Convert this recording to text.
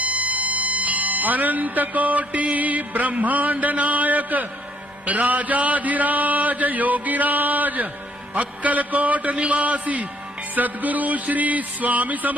अनंत कोटी ब्रह्मांड नायक राजाधिराज योगीराज अक्कलकोट निवासी सद्गुरु श्री स्वामी.